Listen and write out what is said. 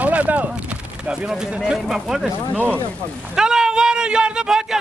Ya bir bize çökme kardeşim, ne olur? Dala var yardım hatiye.